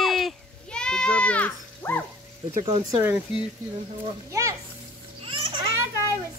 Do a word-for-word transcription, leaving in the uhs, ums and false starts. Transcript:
Good job, guys. Let's check on Serenity feeding her one. Yes. As I was.